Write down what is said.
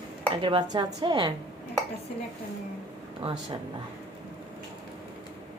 আগের বাচ্চা আছে? একটা ছেলে একটা মেয়ে। মাশাআল্লাহ।